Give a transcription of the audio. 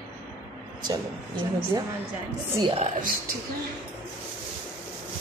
चलो ये हो गया CR, ठीक है।